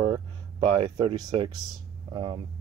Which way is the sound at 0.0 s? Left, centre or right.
Centre.